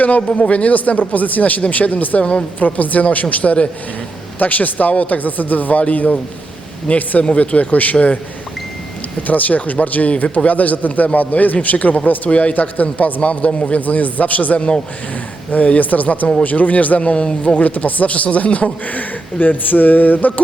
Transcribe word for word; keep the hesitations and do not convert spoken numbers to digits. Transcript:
No bo mówię, nie dostałem propozycji na siedem siedem, dostałem propozycję na osiem cztery. Tak się stało, tak zdecydowali. No, nie chcę, mówię tu jakoś e, teraz się jakoś bardziej wypowiadać na ten temat. No jest mi przykro po prostu, ja i tak ten pas mam w domu, więc on jest zawsze ze mną. E, Jest teraz na tym obozie również ze mną, w ogóle te pasy zawsze są ze mną, więc e, no.